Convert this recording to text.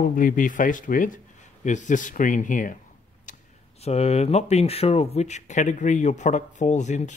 Probably be faced with is this screen here. So not being sure of which category your product falls into.